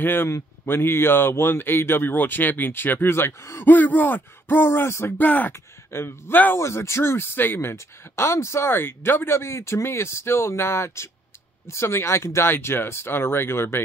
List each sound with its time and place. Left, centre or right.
0.0 s speech: left
3.6 s speech: left
5.1 s speech: left
5.5 s speech: left